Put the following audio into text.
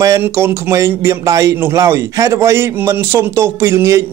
មែនកូនក្មេងបៀមដៃនោះឡើយ។ ហេតុអ្វីមិនសុំទោសពីល្ងាច?